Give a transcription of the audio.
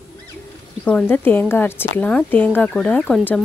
இப்போ வந்து தேங்காய் அரைச்சிக்கலாம். தேங்காய் கூட கொஞ்சமாக.